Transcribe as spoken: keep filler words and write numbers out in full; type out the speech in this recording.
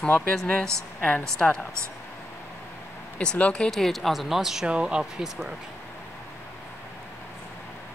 Small business and startups. It's located on the North Shore of Pittsburgh.